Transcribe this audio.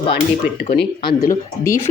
బాండీ పెట్టుకొని అందులో డీప్.